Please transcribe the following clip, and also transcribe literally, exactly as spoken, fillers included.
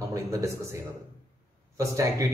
നമ്മൾ ഇന്ന് ഡിസ്കസ് ചെയ്യുന്നത്. First activity.